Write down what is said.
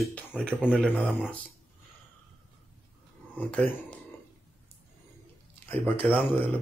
No hay que ponerle nada más. Ok. Ahí va quedando.